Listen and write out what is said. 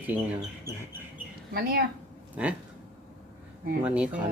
จริงนะฮะ มาเนี่ย นะ วันนี้ขอ